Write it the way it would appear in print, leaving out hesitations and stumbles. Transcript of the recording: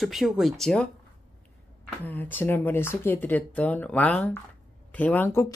피우고 있죠. 지난번에 소개해드렸던 대왕.